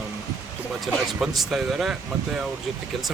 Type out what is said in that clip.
ತುಂಬ ಚೆನ್ನಾಗಿ ಸ್ಪಂದಿಸ್ತಾ ಇದ್ದಾರೆ ಮತ್ತು ಅವ್ರ ಜೊತೆ ಕೆಲಸ.